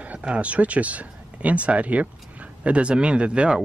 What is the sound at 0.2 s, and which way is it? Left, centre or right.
Speech, right.